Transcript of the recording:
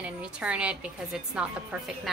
And return it because it's not the perfect match.